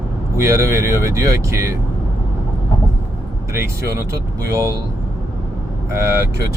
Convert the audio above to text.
Uyarı veriyor ve diyor ki direksiyonu tut, bu yol kötü.